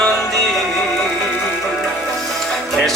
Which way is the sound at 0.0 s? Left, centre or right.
Centre.